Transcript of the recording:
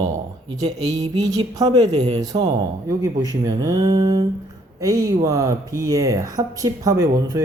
이제 AB 집합에 대해서 여기 보시면은 A와 B의 합집합의 원소의